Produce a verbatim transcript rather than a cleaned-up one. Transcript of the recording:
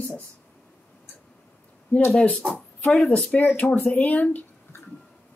You know, those fruit of the Spirit towards the end.